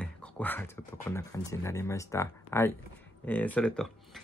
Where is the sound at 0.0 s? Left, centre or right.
Centre.